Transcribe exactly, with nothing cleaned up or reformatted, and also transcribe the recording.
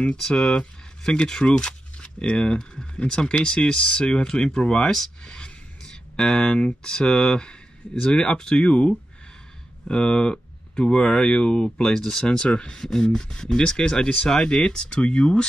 uh, think it through. Uh, in some cases you have to improvise, and uh, it's really up to you uh, to where you place the sensor. In, in this case I decided to use